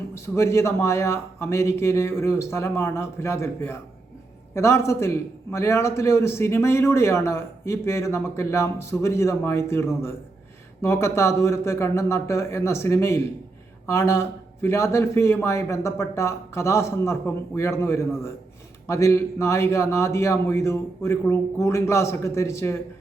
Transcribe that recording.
സുപരിചിതമായ അമേരിക്കയിലെ ഒരു സ്ഥലമാണ് ഫിലാഡൽഫിയ. യഥാർത്ഥത്തിൽ മലയാളത്തിലെ ഒരു സിനിമയിലൂടെയാണ് ഈ പേര് നമുക്കെല്ലാം സുപരിചിതമായി തീർന്നത്. നോക്കത്താ ദൂരത്ത് കണ്ണും നട്ട് എന്ന സിനിമയിൽ ആണ് ഫിലാഡൽഫിയയുമായി ബന്ധപ്പെട്ട കഥാസന്ദർഭം ഉയർന്നു വരുന്നത്. അതിൽ നായിക നാദിയ മൊയ്തു ഒരു കൂളിംഗ് ഗ്ലാസ്സൊക്കെ ധരിച്ച്.